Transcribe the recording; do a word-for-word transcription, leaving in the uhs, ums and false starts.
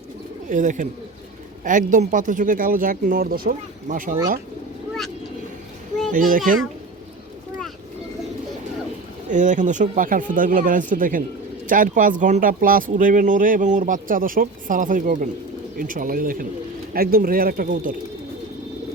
এ দেখেন, একদম পাতা চোখে কালো ঝাঁক নর দর্শক, মাশাল্লাহ। এই যে দেখেন, এই যে দেখেন দর্শক, পাখার ফেদারগুলো ব্যালেন্সটা দেখেন। চার পাঁচ ঘন্টা প্লাস উড়াইবেন ওরে এবং ওর বাচ্চা দর্শক সারাসারি করবেন ইনশাল্লাহ। এই দেখেন, একদম রেয়ার একটা কবুতর।